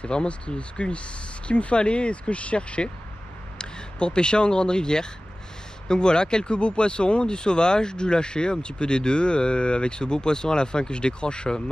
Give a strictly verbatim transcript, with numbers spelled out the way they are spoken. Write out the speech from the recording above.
C'est vraiment ce qui, ce que, ce qui me fallait et ce que je cherchais pour pêcher en grande rivière. Donc voilà, quelques beaux poissons, du sauvage, du lâcher, un petit peu des deux, euh, avec ce beau poisson à la fin que je décroche.